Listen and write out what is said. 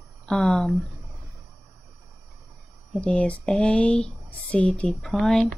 It is A, C, D prime.